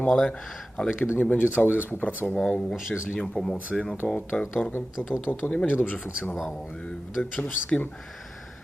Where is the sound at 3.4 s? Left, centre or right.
Centre.